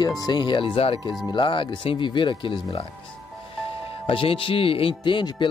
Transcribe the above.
Sem realizar aqueles milagres, sem viver aqueles milagres. A gente entende pela